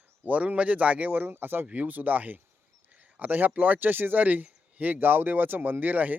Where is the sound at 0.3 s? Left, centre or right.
Right.